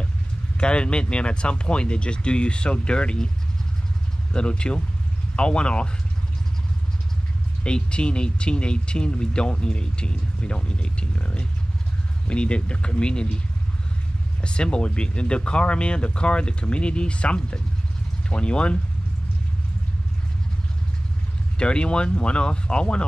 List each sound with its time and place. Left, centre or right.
0.6 s speech: left
4.3 s speech: left
7.6 s speech: left
14.4 s speech: left
21.5 s speech: left